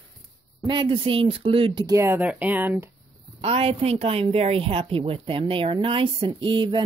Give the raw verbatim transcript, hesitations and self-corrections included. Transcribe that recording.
Magazines glued together, and I think I am very happy with them. They are nice and even.